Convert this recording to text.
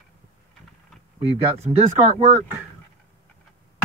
We've got some disc artwork.